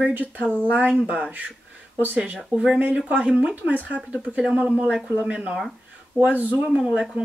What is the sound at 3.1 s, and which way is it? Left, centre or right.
Speech, right.